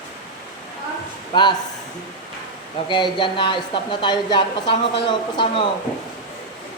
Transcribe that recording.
Pass. Okay, dyan na. Stop na tayo dyan. Pasango kayo, pasango.